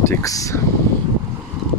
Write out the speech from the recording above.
Тикс.